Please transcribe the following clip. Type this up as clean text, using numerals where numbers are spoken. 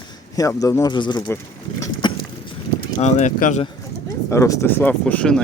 Я б давно вже зробив. Але, як каже Ростислав Кушина,